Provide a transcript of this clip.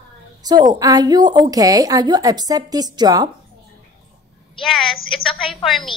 So are you okay? Are you accept this job? Yes, it's okay for me.